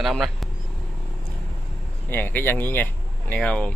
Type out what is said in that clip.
น้ำนะ เนี่ยก็อย่างนี้ไงนี่ครับผม